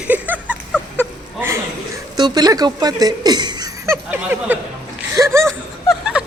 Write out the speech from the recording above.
ತೂಪಿಲಕ ಉಪ್ಪತ್ತೆ.